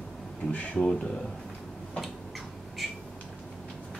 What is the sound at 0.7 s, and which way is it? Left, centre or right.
Speech, centre.